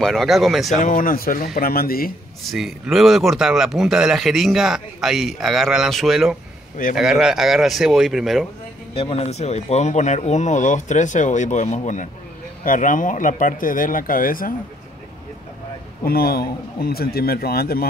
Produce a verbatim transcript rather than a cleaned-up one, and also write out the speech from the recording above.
Bueno, acá comenzamos. Tenemos un anzuelo para mandí. Sí. Luego de cortar la punta de la jeringa, ahí agarra el anzuelo, agarra, agarra el cebollín primero. Voy a poner el cebollín. Podemos poner uno, dos, tres cebollín podemos poner. Agarramos la parte de la cabeza, uno, un centímetro antes más.